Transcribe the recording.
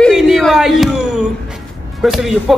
Quindi voglio questo video può